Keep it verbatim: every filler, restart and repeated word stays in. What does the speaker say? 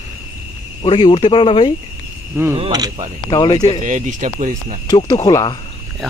ওরা কি উড়তে পারে না ভাই? হুম, পারে পারে। তাহলে যে- ডিস্টার্ব করিস না। চোখ তো খোলা।